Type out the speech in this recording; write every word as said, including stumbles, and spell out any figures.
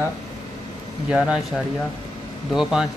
ग्यारह इशारिया दो पाँच।